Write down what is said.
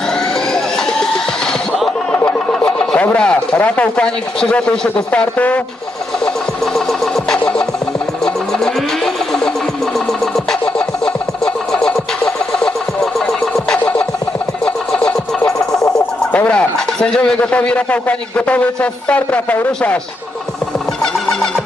Dobra, Rafał Kanik, przygotuj się do startu. Dobra, sędziowie gotowi, Rafał Kanik gotowy, czas start, Rafał, ruszasz.